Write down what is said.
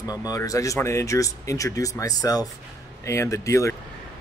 Motors. I just want to introduce myself and the dealer.